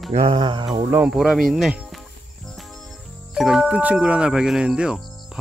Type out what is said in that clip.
야, 올라온 보람이 있네. 제가 이쁜 친구를 하나 발견했는데요.